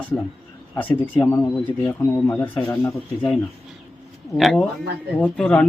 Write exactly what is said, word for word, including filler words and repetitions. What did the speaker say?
আসলাম, আসে দেখছি আমার মা বলছে যে এখন ও মাদ্রাসায় রান্না করতে যায় না। ও ও তো রান্না।